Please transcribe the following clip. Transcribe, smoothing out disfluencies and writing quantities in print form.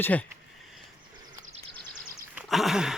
છે.